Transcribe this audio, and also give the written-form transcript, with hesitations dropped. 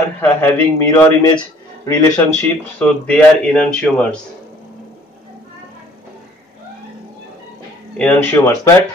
Having mirror image relationship, so they are enantiomers. But